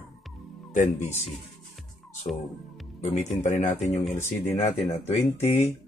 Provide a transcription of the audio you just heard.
10 BC. So, gamitin pa rin natin yung LCD natin na 20.